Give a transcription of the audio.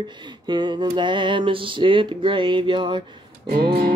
In that Mississippi graveyard. Oh.